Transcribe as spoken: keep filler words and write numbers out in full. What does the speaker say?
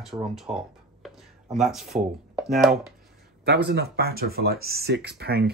On top, and that's full. Now, that was enough batter for like six pancakes.